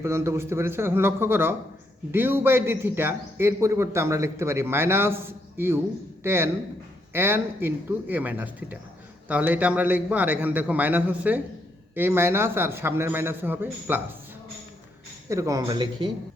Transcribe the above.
পর্যন্ত বুঝতে পেরেছো? এখন লক্ষ্য করো, DU by D theta এর পরিবর্তে আমরা লিখতে পারি minus u tan n into a minus theta। তাহলে এটা আমরা লিখবো। আর এখানে দেখো মাইনাস আছে, এই মাইনাস আর সামনের মাইনাসে হবে প্লাস, এরকম আমরা লিখি।